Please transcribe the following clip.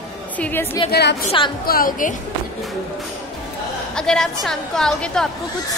Seriously अगर आप शाम को आओगे तो आपको कुछ।